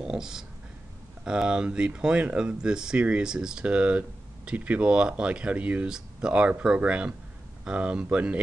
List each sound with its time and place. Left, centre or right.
0.0 s speech: centre